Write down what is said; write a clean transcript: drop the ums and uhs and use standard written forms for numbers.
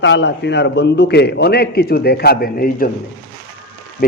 তাআলা তিনার বন্ধুকে অনেক কিছু দেখাবেন, এই জন্যে।